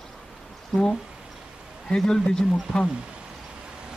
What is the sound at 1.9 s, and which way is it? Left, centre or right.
Speech, centre.